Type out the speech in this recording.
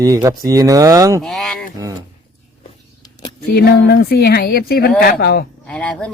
4 กับ 41 แม่น อืม 4114ให้ FC เพิ่นกลับเอา ให้นายเพิ่น